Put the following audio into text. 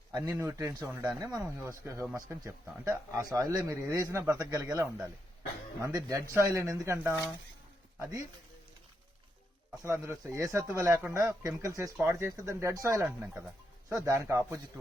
అన్ని న్యూట్రియంట్స్ ఉండడాన్ని మనం హ్యూమస్ అని చెప్తాం. అంటే ఆ సాయిల్లో మీరు ఏదేసినా బ్రతకగలిగేలా ఉండాలి. మనది డెడ్ సాయిల్ అని ఎందుకంటాం? అది అసలు అందులో ఏ సత్తువ లేకుండా కెమికల్స్ వేసి పాడు చేస్తే దాన్ని డెడ్ సాయిల్ అంటున్నాం కదా. సో దానికి ఆపోజిట్.